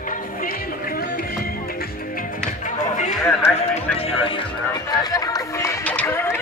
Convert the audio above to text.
Oh, yeah, nice 360 right there, man.